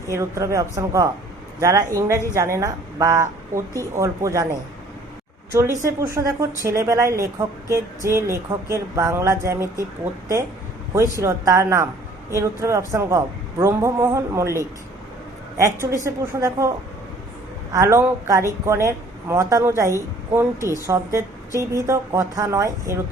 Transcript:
এর উত্তর হবে অপশান গ, যারা ইংরাজি জানে না বা অতি অল্প জানে। 40-এর প্রশ্ন দেখো, ছেলেবেলায় লেখককে যে লেখকের বাংলা জ্যামিতি পড়তে হয়েছিল তার নাম? এর উত্তর হবে অপশান গ, ব্রহ্মমোহন মল্লিক। 41-এর প্রশ্ন দেখো, আলংকারিকগণের মতানুযায়ী কোনটি শব্দের ত্রিবিধ কথা নয়? এর উত্তর